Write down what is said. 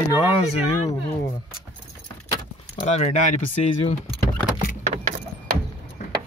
Maravilhosa, eu vou falar a verdade pra vocês, viu?